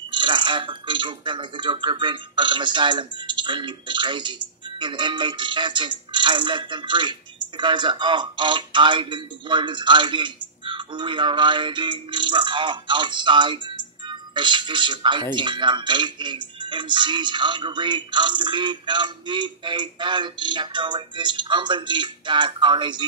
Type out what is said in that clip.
But I have a big old grin like the Joker in Arkham Asylum. When you go crazy, and the inmates are dancing, I let them free. The guards are all tied and the world is hiding. We are rioting and we're all outside. Fresh fish are biting, I'm bathing. MCs hungry, come to me, fatality. I'm throwing this humbly. I call lazy.